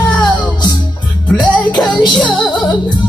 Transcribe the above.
Playcation.